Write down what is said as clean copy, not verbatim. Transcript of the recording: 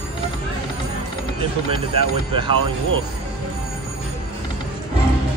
Implemented that with the Howling Wolf.